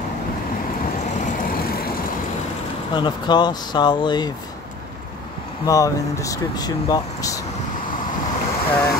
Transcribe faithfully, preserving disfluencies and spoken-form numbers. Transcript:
And of course I'll leave more in the description box. Um,